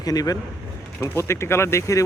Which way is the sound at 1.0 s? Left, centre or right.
Left.